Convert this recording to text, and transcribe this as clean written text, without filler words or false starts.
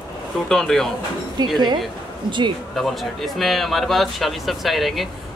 Two tone rayon. ठीक है जी। Double shade. इसमें हमारे पास 46 तक साइज रहेंगे।